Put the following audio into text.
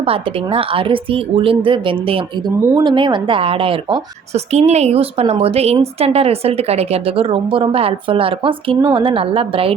பார்த்துட்டிங்கன்னா அரிசி, உளுந்து, வெந்தயம் இது மூணுமே வந்து ஆட் ஆயிருக்கும். ஸோ ஸ்கின்ல யூஸ் பண்ணும்போது இன்ஸ்டண்ட்டாக ரிசல்ட் கிடைக்கிறதுக்கு ரொம்ப ரொம்ப ஹெல்ப்ஃபுல்லாக இருக்கும். ஸ்கின்னும் வந்து நல்லா பிரைட்.